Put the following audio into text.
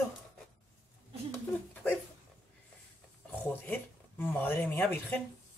No puedo. Joder, madre mía, virgen.